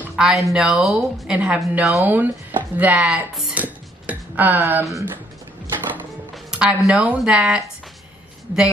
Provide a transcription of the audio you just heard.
I know and have known that I've known that they